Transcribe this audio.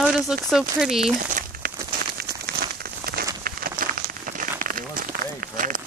Oh, it just looks so pretty. It looks fake, right?